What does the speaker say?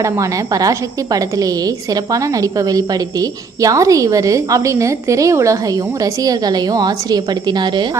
படமான பராசக்தி படத்திலேயே சிறப்பான நடிப்பை வெளிப்படுத்தி யாரு இவரு அப்படின்னு திரையுலகையும் ரசிகர்களையும் ஆச்சரியப்படுத்தினாரு.